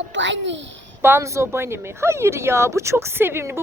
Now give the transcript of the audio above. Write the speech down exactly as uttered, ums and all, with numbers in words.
Bunny. Bunzo Bunny mi? Hayır ya, bu çok sevimli. Bu